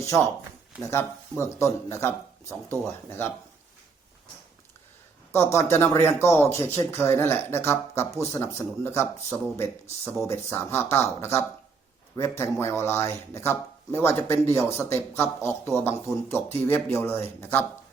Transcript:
ชอบนะครับเบื้องต้นนะครับสองตัวนะครับ ก็ก่อนจะนำเรียนก็เช่นเคยนั่นแหละนะครับ กับผู้สนับสนุนนะครับสโบเบ็ดสโบเบ็ด359นะครับ เว็บแทงมวยออนไลน์นะครับ ไม่ว่าจะเป็นเดี่ยวสเต็ปครับออกตัวบังทุนจบที่เว็บเดียวเลยนะครับ